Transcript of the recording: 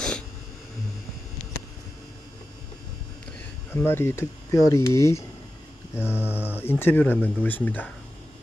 한 마리 특별히 인터뷰를 한번 해보겠습니다.